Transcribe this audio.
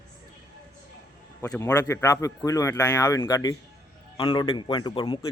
પછી મોડેથી ટ્રાફિક ખુલ્યું એટલે અહીંયા આવીને ગાડી અનલોડિંગ પોઈન્ટ ઉપર મૂકી.